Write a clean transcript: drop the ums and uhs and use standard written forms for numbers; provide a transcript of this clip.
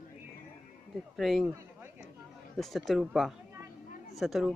They're praying the Satarupa.